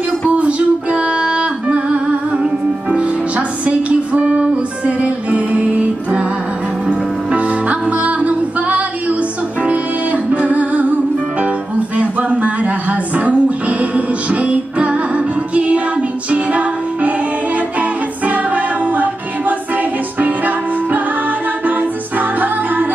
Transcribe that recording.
Por julgar, não. Já sei que vou ser eleita. Amar não vale o sofrer, não. O verbo amar a razão rejeita. Porque a mentira, ele é terra, é céu, é o ar que você respira. Para nós está na cara.